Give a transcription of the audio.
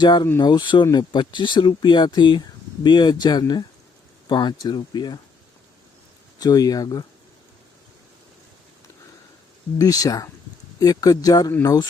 1925 રૂપિયાથી 2005 રૂપિયા. જોઈએ આગળ. દિશા 1900.